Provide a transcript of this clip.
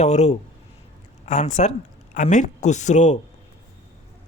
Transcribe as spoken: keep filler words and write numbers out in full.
ఎవరు? ఆన్సర్ అమీర్ ఖుస్రో.